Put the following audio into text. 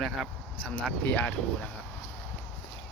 นะครับสำนัก PR2 นะครับ